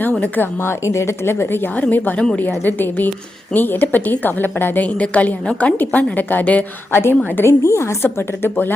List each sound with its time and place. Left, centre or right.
0.1 s a woman's voice: centre
0.6 s a woman's voice: left
7.6 s a woman's voice: left